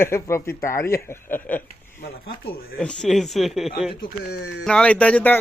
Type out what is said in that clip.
Proprietaria. Ma l'ha fatto, eh? Sì, sì. Ha detto che نال ایداں جداں۔